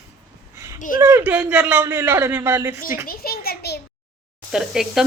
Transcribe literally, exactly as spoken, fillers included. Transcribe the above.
लय डेंजर लावली लावलं नाही मला lipstick. Baby finger baby. तर एकदम.